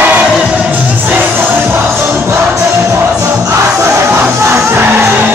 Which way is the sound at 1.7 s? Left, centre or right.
Right.